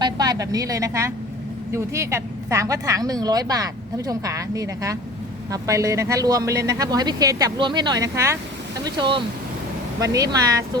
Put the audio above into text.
ป้ายๆแบบนี้เลยนะคะ อยู่ที่กับสามกระถาง100 บาทท่านผู้ชมค่ะนี่นะคะ เอาไปเลยนะคะ รวมไปเลยนะคะบอกให้พี่เคจับรวมให้หน่อยนะคะท่านผู้ชม วันนี้มา